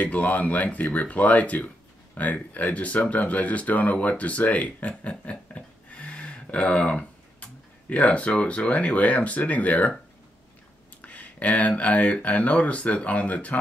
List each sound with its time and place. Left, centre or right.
0.0 s speech: left
11.0 s speech: left